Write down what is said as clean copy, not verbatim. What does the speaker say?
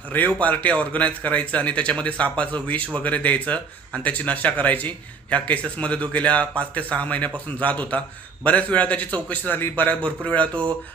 Rave party organise करायचं आणि त्याच्यामध्ये सापाचं विष वगैरे द्यायचं आणि त्याची नशा करायची. ह्या केसेसमध्ये तो गेल्या 5 ते 6 महिन्यापासून जात होता. बऱ्याच वेळा त्याची चौकशी झाली, भरपूर वेळा तो.